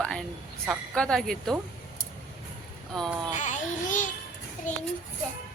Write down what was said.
And ಸಖತ್ತಾಗಿತ್ತು. ಇಲ್ಲಿ friends.